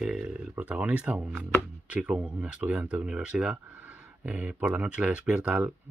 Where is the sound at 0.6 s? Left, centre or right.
Right.